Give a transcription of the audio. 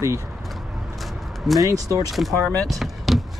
The main storage compartment.